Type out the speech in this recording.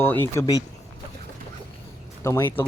Incubate. Ito mga itlog.